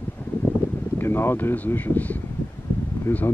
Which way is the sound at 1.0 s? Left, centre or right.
Left.